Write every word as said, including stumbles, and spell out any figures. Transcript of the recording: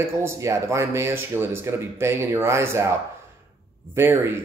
Yeah, Divine Masculine is gonna be banging your eyes out very,